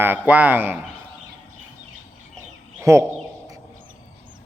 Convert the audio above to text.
กว้าง 6